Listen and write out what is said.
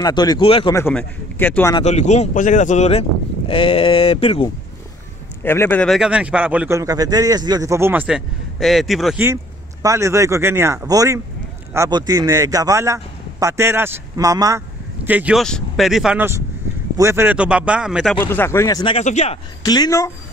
Ανατολικού, έρχομαι. Και του Ανατολικού, πώς λέγεται αυτό τώρα, πύργου. Βλέπετε, παιδιά, δεν έχει πάρα πολύ κόσμο καφετέριες, διότι φοβούμαστε τη βροχή. Πάλι εδώ η οικογένεια Βόρη από την Καβάλα, πατέρας, μαμά και γιος περήφανος που έφερε τον μπαμπά μετά από τόσα χρόνια στην Άγια Σοφιά. Κλείνω.